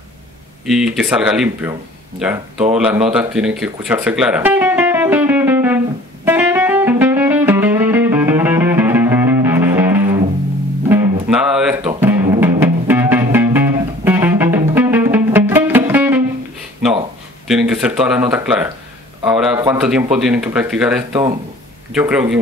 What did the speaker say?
Y que salga limpio, ¿ya? Todas las notas tienen que escucharse claras. Nada de esto. No, tienen que ser todas las notas claras. Ahora, ¿cuánto tiempo tienen que practicar esto? Yo creo que